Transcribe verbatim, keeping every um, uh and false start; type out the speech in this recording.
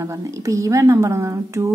പറഞ്ഞത്. ഇപ്പോൾ even number എന്ന് പറയുമ്പോൾ ടു.